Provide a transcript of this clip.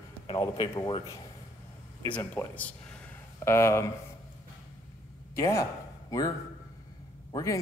and all the paperwork is in place. Yeah, we're getting